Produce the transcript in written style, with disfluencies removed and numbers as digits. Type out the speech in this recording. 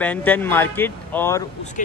Ben 10 market और उसके।